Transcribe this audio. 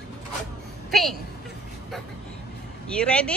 Pink. You ready?